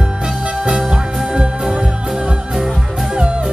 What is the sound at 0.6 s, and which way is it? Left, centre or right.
Music, right.